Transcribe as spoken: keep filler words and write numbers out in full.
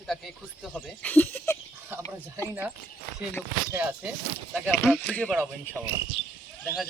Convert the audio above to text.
তাকে খুঁজতে হবে। আমরা জানি না সেই লোক কোথায় আছে, তাকে আমরা খুঁজে বেড়াবো ইনশাল্লাহ। দেখা।